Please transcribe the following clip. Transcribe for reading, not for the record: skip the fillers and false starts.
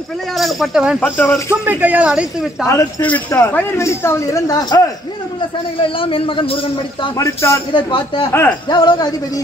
பிள்ளையாராகப்பட்டவன் தும்பி கையால் அடைத்து விட்டார். பயிர் வெடித்து அவள் இறந்தார். மீதமுள்ள சேனைகள் எல்லாம் என் மகன் முருகன் மடித்தான். இதை பார்த்த தேவலோக அதிபதி.